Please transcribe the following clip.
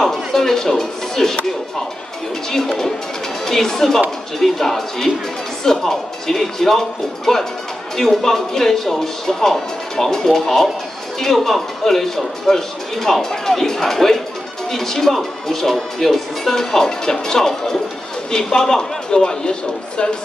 三垒手46号刘基鸿，第四棒指定打击4号吉力吉捞巩冠，第五棒一垒手10号黄国豪，第六棒二垒手21号李凯威，第七棒捕手63号蒋少宏，第八棒右外野手。